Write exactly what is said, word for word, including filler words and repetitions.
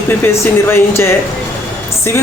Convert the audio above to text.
APPSC నిర్వహించే civil.